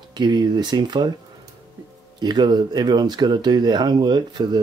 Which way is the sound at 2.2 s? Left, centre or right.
Right.